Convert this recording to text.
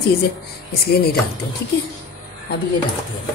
चीज़ है इसलिए नहीं डालती हूँ, ठीक है। अभी ये डाल दिया।